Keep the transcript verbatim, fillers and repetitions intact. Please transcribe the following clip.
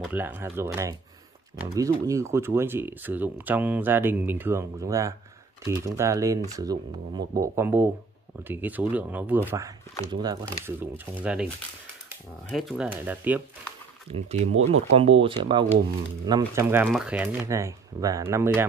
Một lạng hạt dổi này. Ví dụ như cô chú anh chị sử dụng trong gia đình bình thường của chúng ta thì chúng ta lên sử dụng một bộ combo thì cái số lượng nó vừa phải thì chúng ta có thể sử dụng trong gia đình. Hết chúng ta lại đặt tiếp. Thì mỗi một combo sẽ bao gồm năm trăm gam mắc khén như thế này và năm mươi gam.